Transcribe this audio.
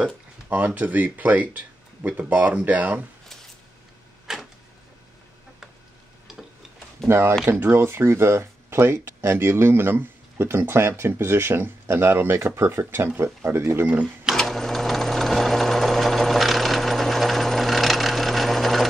Onto the plate with the bottom down. Now I can drill through the plate and the aluminum with them clamped in position, and that'll make a perfect template out of the aluminum.